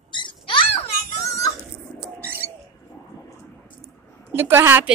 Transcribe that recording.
Look what happened.